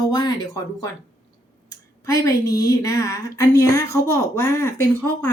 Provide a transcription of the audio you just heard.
ราะว่าเดี๋ยวขอดูก่อน ไพ่ใบนี้นะคะ อันเนี้ยเขาบอกว่าเป็นข้อความ